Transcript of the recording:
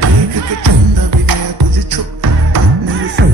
देख के चंदा भी गया तुझे छुप।